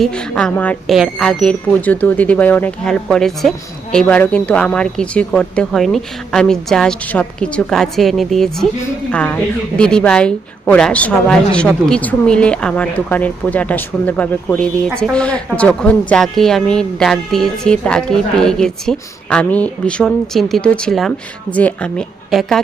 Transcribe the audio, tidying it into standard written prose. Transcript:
আমার এর আগের পুজোতেও দিদিভাই অনেক হেল্প করেছে, এবারও কিন্তু আমার কিছুই করতে হয়নি, আমি জাস্ট সব কিছু কাছে এনে দিয়েছি। আর দিদিভাই ওরা সবাই সব কিছু মিলে আমার দোকানের পূজাটা সুন্দরভাবে করে দিয়েছে। যখন যাকে আমি ডাক দিয়েছি তাকেই পেয়ে গেছি। আমি ভীষণ চিন্তিত ছিলাম যে আমি একা।